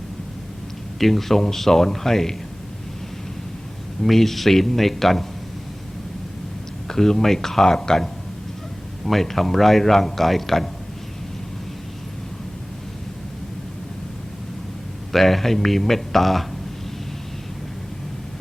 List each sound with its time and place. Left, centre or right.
0.9 s speech: centre
4.0 s a man's voice: centre
6.8 s a man's voice: centre
15.1 s a man's voice: centre